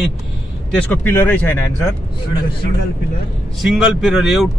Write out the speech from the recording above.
त्यसको पिलरै छैन हैन sir? Single pillar. Single pillar.